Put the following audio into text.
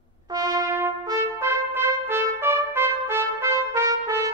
(no speech)